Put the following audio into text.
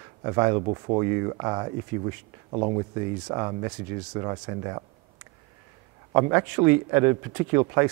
available for you if you wish, along with these messages that I send out. I'm actually at a particular place.